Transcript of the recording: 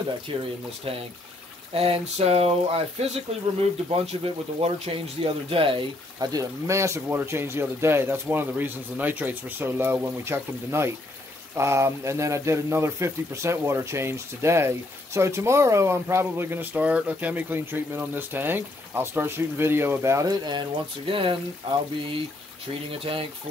Bacteria in this tank. And so I physically removed a bunch of it with the water change the other day. I did a massive water change the other day. That's one of the reasons the nitrates were so low when we checked them tonight. And then I did another 50% water change today. So tomorrow I'm probably going to start a ChemiClean treatment on this tank. I'll start shooting video about it. And once again, I'll be treating a tank.